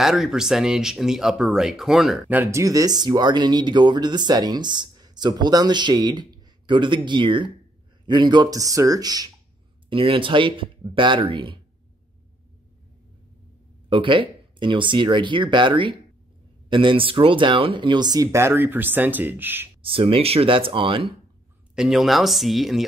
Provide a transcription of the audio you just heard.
Battery percentage in the upper right corner. Now to do this, you are going to need to go over to the settings. So pull down the shade, go to the gear, you're going to go up to search, and you're going to type battery. Okay, and you'll see it right here, battery. And then scroll down and you'll see battery percentage. So make sure that's on. And you'll now see in the